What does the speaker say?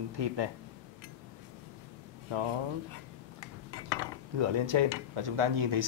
Thịt này nó ngửa lên trên và chúng ta nhìn thấy.